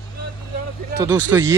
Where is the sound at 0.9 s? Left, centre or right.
Centre.